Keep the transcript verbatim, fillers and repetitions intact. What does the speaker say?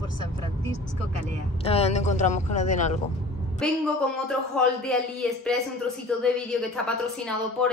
Por San Francisco Kalea. A ver dónde encontramos que nos den algo. Vengo con otro haul de AliExpress, un trocito de vídeo que está patrocinado por